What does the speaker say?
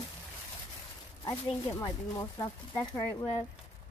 I think it might be more stuff to decorate with.